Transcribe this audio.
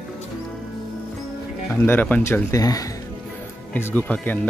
अंदर अपन चलते हैं इस गुफा के अंदर।